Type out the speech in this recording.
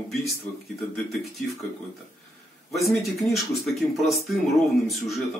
Убийства, какие-то детектив какой-то. Возьмите книжку с таким простым, ровным сюжетом.